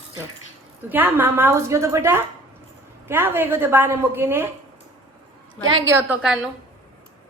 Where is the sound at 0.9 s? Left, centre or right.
Centre.